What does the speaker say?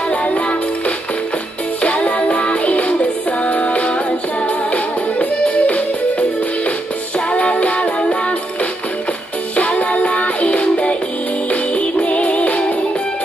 La la, sha la la in the sunshine. Sha la la la la, sha la la in the evening.